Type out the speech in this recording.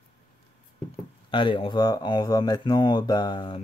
Allez, on va maintenant